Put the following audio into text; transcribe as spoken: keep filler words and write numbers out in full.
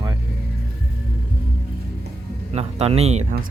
เนาะตอนนี้ทาง